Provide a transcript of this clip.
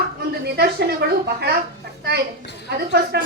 ಒಂದು ನಿದರ್ಶನಗಳು ಬಹಳ ಬರ್ತಾ ಇದೆ. ಅದಕ್ಕೋಸ್ಕರ.